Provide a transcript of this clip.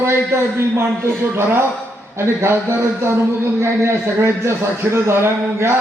इथं मी मांडतो तो ठराव आणि खासदारांचं अनुमोदन घ्या आणि या सगळ्यांच्या साक्षीनं झाला म्हणून घ्या.